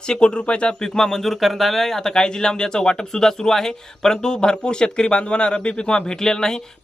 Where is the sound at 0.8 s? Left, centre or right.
Centre.